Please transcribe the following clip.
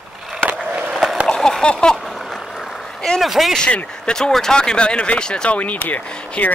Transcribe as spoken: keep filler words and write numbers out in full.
Oh, innovation! That's what we're talking about, innovation. That's all we need here. Here.